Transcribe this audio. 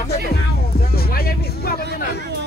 Wayahe Misbah apa tenan?